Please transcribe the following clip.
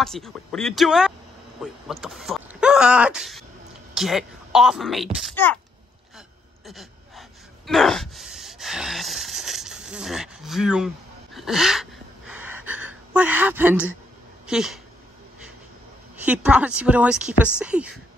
Foxy, wait, what are you doing? Wait, what the fuck? Get off of me! What happened? He promised he would always keep us safe.